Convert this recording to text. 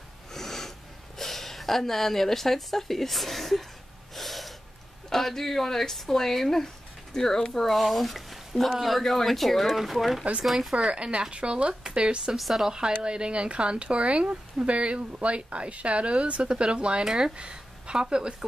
And then the other side, Steffi's. Do you want to explain your overall look you were going for? What you're going for? I was going for a natural look. There's some subtle highlighting and contouring, very light eyeshadows with a bit of liner. Pop it with